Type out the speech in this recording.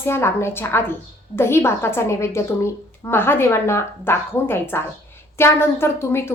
लागण्याच्या आधी दही भाताचा नैवेद्य तुम्ही महादेवांना दाखवून द्यायचा आहे. त्यानंतर तुम्ही.